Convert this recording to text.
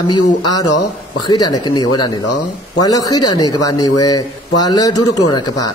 မံၤအိၣ်အါဒီး ပဃ့တၢ်န့ၣ်ကန့ၢ်ဝဲဒၣ်န့ၣ်လီၤ. ပှၤလၢဃ့တၢ်န့ၣ်ကဘၣ်န့ၢ်ဝဲ, ပှၤလၢဒိတကျိၤတၢ်ကဘၣ်